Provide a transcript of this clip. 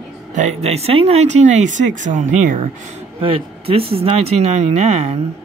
They say 1986 on here, but this is 1999.